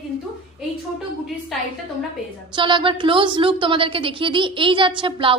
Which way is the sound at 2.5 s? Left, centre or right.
Centre.